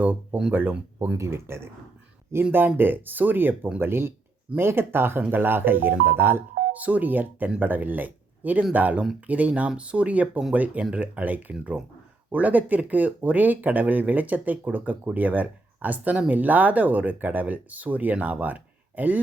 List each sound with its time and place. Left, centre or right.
0.0 s speech: right
1.1 s speech: right
2.6 s speech: right
6.7 s speech: right